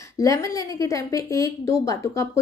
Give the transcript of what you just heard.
lemon लेने के time पे एक दो बातों का आपको